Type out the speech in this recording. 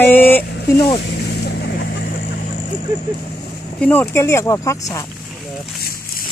พี่โนด พี่โนดแกเรียกว่าพักฉาบ